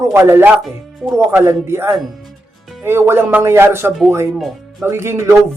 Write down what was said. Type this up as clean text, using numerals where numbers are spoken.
Puro ka lalaki, puro ka kalandian. Eh, walang mangyayari sa buhay mo. Magiging low